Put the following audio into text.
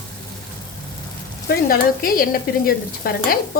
இப்போ இந்த அளவுக்கு எண்ணெய் பிரிஞ்சு வந்துருச்சு பாருங்கள். இப்போ